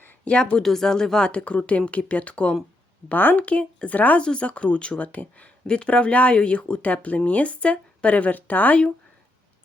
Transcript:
Я буду заливати крутим кип'ятком банки, зразу закручувати. Відправляю їх у тепле місце, перевертаю.